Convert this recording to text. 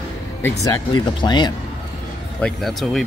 Exactly the plan. Like, that's what we've